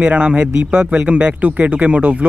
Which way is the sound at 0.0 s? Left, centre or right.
Right.